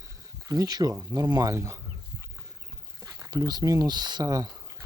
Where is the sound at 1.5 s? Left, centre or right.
Right.